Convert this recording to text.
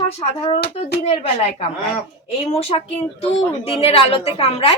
সাধারণত দিনের বেলায় কামড়ায়, এই মশা কিন্তু দিনের আলোতে কামড়ায়।